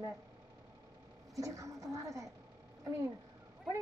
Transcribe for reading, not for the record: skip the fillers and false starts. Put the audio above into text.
You do come with a lot of it. I mean, when are